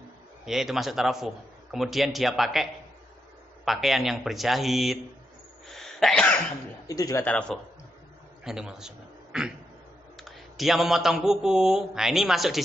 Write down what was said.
Ya, itu masuk tarafuh. Kemudian dia pakai pakaian yang berjahit. Itu juga tarafuh. Itu maksudnya. Dia memotong kuku. Nah, ini masuk di